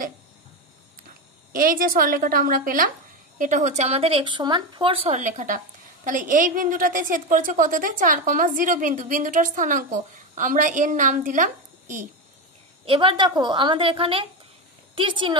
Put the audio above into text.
এই যে সরলরেখাটা আমরা পেলাম, এটা হচ্ছে আমাদের x সমান 4 সরলরেখাটা। তাহলে এই বিন্দুটাতে ছেদ করেছে কততে? 4, 0 বিন্দু, বিন্দুটার স্থানাঙ্ক আমরা এর নাম দিলাম ই। এবার দেখো আমাদের এখানে তীর চিহ্ন।